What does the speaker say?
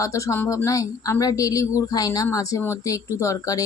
তো সম্ভব নয়। আমরা ডেলি গুড় খাই না, মাঝে মধ্যে একটু দরকারে।